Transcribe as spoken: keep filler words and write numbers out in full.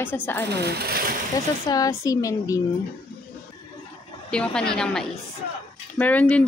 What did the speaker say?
Kaysa sa ano, kaysa sa Ximending. Ito yung kaninang mais. Meron din.